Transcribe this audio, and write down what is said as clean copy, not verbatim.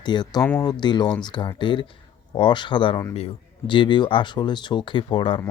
Tamaruddi launch ঘাটের অসাধারণ view, যে ভিউ আসলে চোখে পড়ার।